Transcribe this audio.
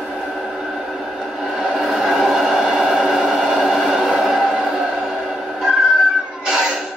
(no speech)